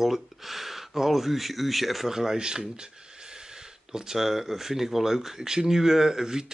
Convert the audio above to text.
Een half uurtje, uurtje even gelivestreamd. Dat vind ik wel leuk. Ik zit nu.